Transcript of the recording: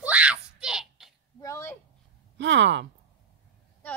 Plastic! Really? Mom. No,